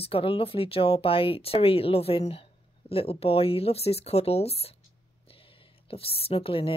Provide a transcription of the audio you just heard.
He's got a lovely jaw bite. Very loving little boy. He loves his cuddles. Loves snuggling.